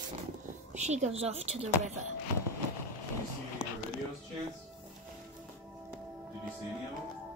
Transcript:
She goes off to the river. Did you see any of her videos, Chance? Did you see any of them?